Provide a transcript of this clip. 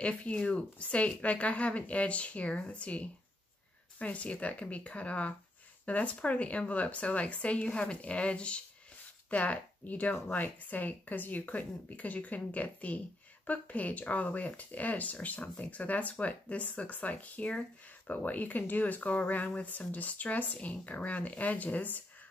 If you say, like I have an edge here, let's see, I'm trying to see if that can be cut off. Now that's part of the envelope. So like say you have an edge that you don't like, say, because you couldn't get the book page all the way up to the edge or something. So that's what this looks like here. But what you can do is go around with some Distress ink around the edges.